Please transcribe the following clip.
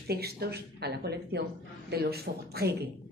Textos a la colección de los Vorträge.